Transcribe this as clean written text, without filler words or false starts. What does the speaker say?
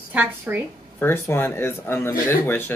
Tax-free. First one is Unlimited Wishes.